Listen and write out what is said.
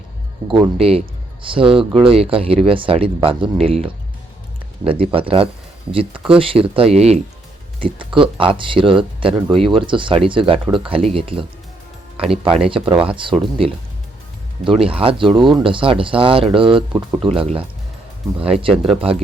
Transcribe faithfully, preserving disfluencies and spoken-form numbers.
गोंडे सगळं एका हिरव्या साडीत बांधून नेलं. नदीपात्रात जितकं शिरता येईल तितकं आत शिरत त्यानं डोईवरचं साडीचं गाठोडं खाली घेतलं आणि पाण्याच्या प्रवाहात सोडून दिलं. दोन्ही हात जोडून ढसाढसा रडत पुटपुटू लागला, माय चंद्रभागे.